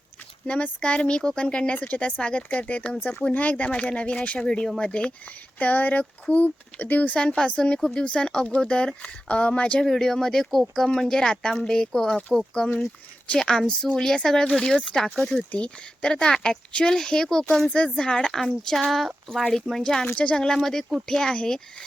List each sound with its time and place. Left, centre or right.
0.4 s speech: left
5.5 s speech: left
7.2 s speech: centre
9.8 s speech: centre